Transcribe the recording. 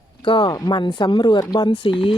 ก็หมั่นสำรวจบอนสี